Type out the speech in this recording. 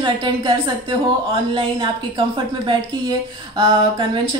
Attend कर सकते हो ऑनलाइन, आपके कंफर्ट में बैठ के ये कन्वेंशन।